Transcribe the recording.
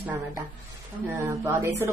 കേട്ടാ. അപ്പൊ അതേ.